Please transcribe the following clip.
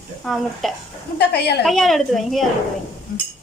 முட்டை. முட்டை கையால. கையால் எடுத்து வைங்க, கையால் எடுத்து வைங்க.